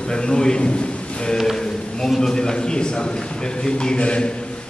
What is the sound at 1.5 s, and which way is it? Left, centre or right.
A man's voice, centre.